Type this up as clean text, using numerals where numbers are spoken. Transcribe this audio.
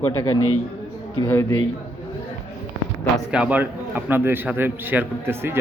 কয় টাকা নেই, কীভাবে দেই। তো আজকে আবার আপনাদের সাথে শেয়ার করতেছি।